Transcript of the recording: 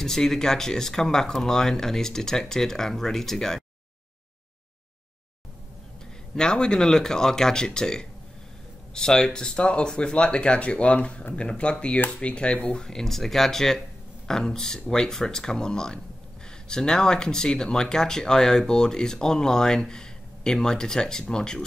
Can see the gadget has come back online and is detected and ready to go. Now we're going to look at our Gadget 2. So to start off with, like the Gadget 1, I'm going to plug the USB cable into the gadget and wait for it to come online. So now I can see that my Gadget IO board is online in my detected modules.